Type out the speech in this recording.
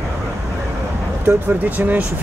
Той твърди, че не е шофьор.